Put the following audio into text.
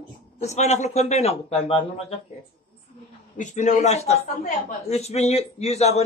Ispanaklı kömbeyle kutlayın bari, ne olacak ki? 3000'e ulaştık. 3100 abone.